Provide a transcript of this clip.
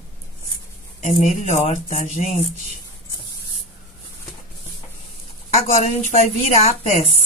É melhor, tá, gente? Agora, a gente vai virar a peça.